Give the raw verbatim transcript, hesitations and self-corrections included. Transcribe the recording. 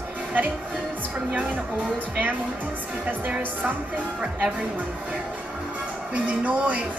That includes from young and old families, because there is something for everyone here. Quindi noi.